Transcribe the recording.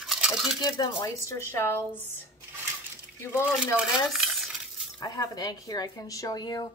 I do give them oyster shells. You will notice I have an egg here I can show you.